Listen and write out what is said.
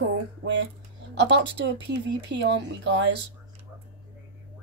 Cool. We're about to do a PvP, aren't we, guys?